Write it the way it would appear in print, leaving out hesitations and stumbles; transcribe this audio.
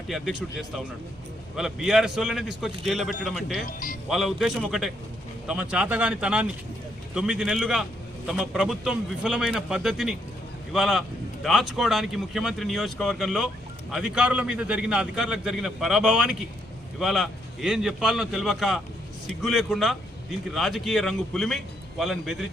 అధ్యక్షుడు చేస్తా ఉన్నాడు. వాళ్ళ బీఆర్ఎస్ వాళ్ళనే తీసుకొచ్చి జైల్లో పెట్టడం అంటే వాళ్ళ ఉద్దేశం ఒకటే, తమ చాతగాని తనాన్ని 9 నెలలుగా తమ ప్రభుత్వం విఫలమైన పద్ధతిని ఇవాళ దాచుకోవడానికి ముఖ్యమంత్రి నియోజకవర్గంలో అధికారుల మీద జరిగిన, అధికారులకు జరిగిన పరాభవానికి ఇవాళ ఏం చెప్పాలనో తెలియక సిగ్గు లేకుండా దీనికి రాజకీయ రంగు పులిమి వాళ్ళని బెదిరి.